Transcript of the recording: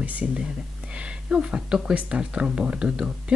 Si deve. E ho fatto quest'altro bordo doppio.